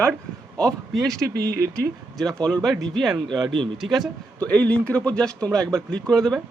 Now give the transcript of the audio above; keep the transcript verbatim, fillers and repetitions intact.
Of P S T P E T যেটা followed by D V and D M E, ঠিক আছে? তো এই লিঙ্কের ওপর জাস্ট তোমরা একবার ক্লিক করে দেবে।